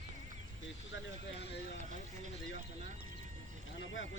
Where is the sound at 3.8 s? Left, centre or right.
Left.